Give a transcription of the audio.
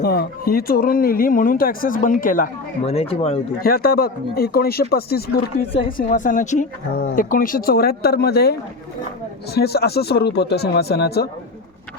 ही चोरून नेली म्हणून तो ॲक्सेस बंद केला. मण्याची माळ होती. हे आता बघ, 1935 पूर्वीचं हे सिंहासनाची. 1974मध्ये हे असं स्वरूप होतं सिंहासनाचं.